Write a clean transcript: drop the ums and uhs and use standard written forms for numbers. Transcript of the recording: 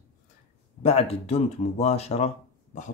بعد ال don't مباشرة. بحط.